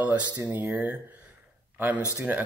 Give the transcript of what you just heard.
Student of the Year. I'm a student at